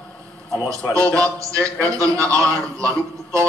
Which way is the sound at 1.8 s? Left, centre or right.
Right.